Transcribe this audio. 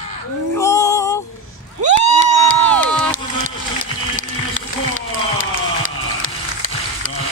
Ура!